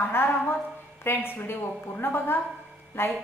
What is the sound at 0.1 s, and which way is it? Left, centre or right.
A woman's voice, left.